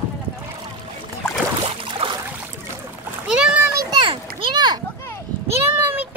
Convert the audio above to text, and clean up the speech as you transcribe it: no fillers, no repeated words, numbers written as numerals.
Mira, mamita, mira. Mira, mamita.